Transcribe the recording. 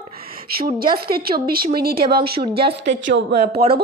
সূর্যাস্তের 24 মিনিট এবং সূর্যাস্তের পরবর্তী।